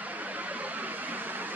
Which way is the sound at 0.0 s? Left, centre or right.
Right.